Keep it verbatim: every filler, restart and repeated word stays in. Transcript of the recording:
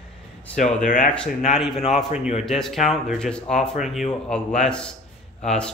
So they're actually not even offering you a discount. They're just offering you a less uh,